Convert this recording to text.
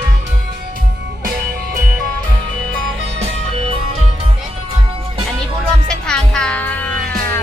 อันนี้ผู้ร่วมเส้นทางค่ะ